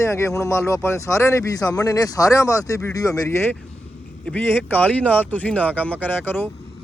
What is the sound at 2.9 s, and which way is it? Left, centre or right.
Speech, left.